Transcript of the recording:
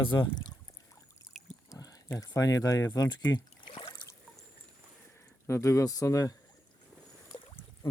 Bardzo jak fajnie daje wrączki. Na drugą stronę.